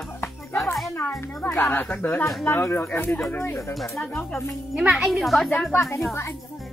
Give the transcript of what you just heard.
Chắc bọn em là nếu mà Cả là chắc đấy. Được, em đi được, em đi được chắc này. Là giống kiểu mình. Nhưng mà anh đừng có dẫm qua cái này, qua anh.